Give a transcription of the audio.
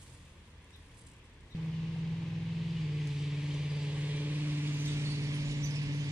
(no speech)